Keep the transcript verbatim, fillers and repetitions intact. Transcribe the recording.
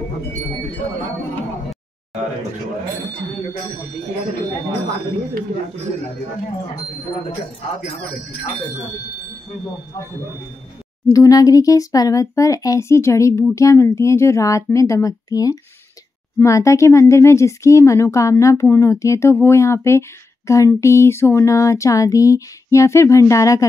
दूनागिरी के इस पर्वत पर ऐसी जड़ी बूटियां मिलती हैं जो रात में दमकती हैं। माता के मंदिर में जिसकी मनोकामना पूर्ण होती है तो वो यहाँ पे घंटी, सोना, चांदी या फिर भंडारा कर।